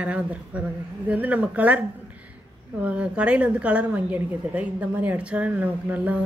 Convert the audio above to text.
வந்துருக்கு பாருங்க. இது வந்து நம்ம கலர் கடையில் வந்து கலர் வாங்கி அடிக்கிறத விட இந்த மாதிரி அடித்தா நமக்கு நல்லா.